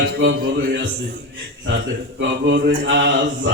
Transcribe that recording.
কবরে আছে তাদের কবরে আযাব।